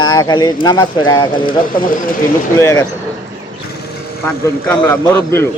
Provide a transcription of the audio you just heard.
খালি নামাজ পড়ে খালি রক্ত মক্ত লোক লইয়া গেছে। পাঁচজন কামলা মুরব্বী লোক।